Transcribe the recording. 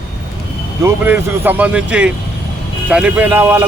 జూబ్లీహిల్స్కు సంబంధించి చనిపోయిన వాళ్ళ.